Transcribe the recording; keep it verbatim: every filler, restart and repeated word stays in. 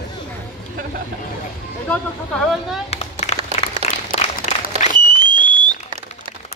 Egy adjak a hölgynek!